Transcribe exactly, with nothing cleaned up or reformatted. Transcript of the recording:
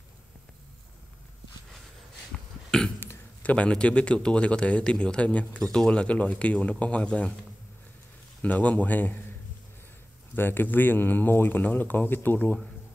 Các bạn nào chưa biết kiều tua thì có thể tìm hiểu thêm nha. Kiều tua là cái loại kiều nó có hoa vàng, nở vào mùa hè, và cái viền môi của nó là có cái tua rua.